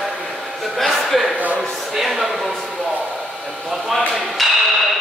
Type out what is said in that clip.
The best thing is stand on the Bosu ball and bunt.